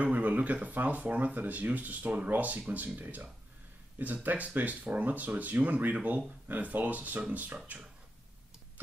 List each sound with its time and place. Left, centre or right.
0.0 s speech: right